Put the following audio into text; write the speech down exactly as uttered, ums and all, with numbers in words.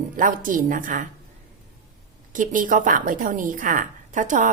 เหล้าจีนนะคะ คลิปนี้ก็ฝากไว้เท่านี้ค่ะ ถ้าชอบ